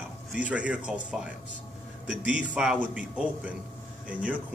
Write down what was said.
These right here are called files. The D file would be open, and your